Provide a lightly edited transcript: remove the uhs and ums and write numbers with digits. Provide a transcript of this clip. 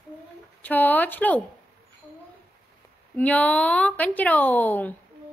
ឆឆ្លុះញកញ្ជ្រោង។